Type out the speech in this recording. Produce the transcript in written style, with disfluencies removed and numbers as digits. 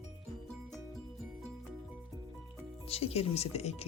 Şekerimizi de ekleyelim.